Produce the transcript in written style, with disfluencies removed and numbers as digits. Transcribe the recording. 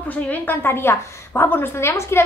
Pues a mí me encantaría. Buah, pues nos tendríamos que ir a